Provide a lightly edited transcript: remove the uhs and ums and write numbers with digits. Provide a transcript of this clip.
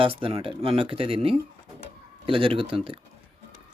వస్తుంది అనమాట. మనం నొక్కితే దీన్ని ఇలా జరుగుతుంది.